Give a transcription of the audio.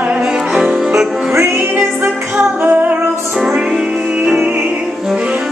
But green is the color of spring.